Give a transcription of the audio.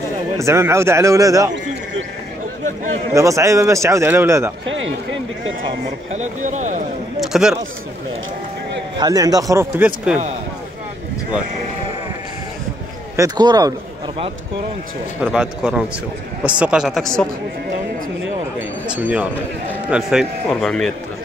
زعما معاوده على ولادها. دابا صعيبة باش تعاود على ولادها. كاين اللي كتعمر بحال هادي راه تقدر، بحال اللي عندها خروف كبير تقريبا. تبارك الله. هاد كورة ولا؟ 4 كورة ونتوى. 4 كورة ونتوى. والسوق اش عطاك السوق؟ عطاوني 48. 48 2400 درهم.